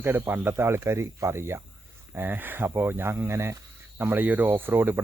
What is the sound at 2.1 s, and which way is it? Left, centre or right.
Speech, right.